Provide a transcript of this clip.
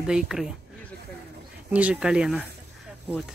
До икры. Ниже колена. Вот.